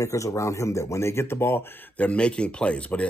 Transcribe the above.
Around him that when they get the ball, they're making plays. But